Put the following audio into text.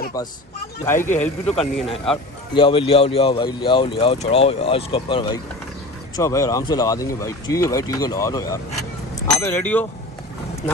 पास। भाई की हेल्प भी तो करनी है ना यार। ले आओ भाई, ले आओ, ले आओ भाई, ले आओ, ले आओ, चढ़ाओ यार इसके ऊपर भाई। अच्छा भाई आराम से लगा देंगे भाई, ठीक है भाई, ठीक है, लगा दो यार। हाँ भाई रेडी हो?